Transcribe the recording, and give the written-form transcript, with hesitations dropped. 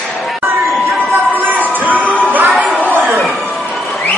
Give it up for these two mighty warriors.